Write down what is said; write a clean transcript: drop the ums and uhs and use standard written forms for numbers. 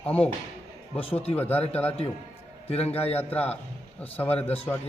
અમો 200થી વધારે તલાટીઓ તિરંગા યાત્રા સવારે 10 વાગે.